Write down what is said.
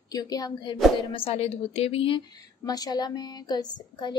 क्योंकि हम घर में गरम मसाले धोते भी हैं। माशाल्लाह मैं कल।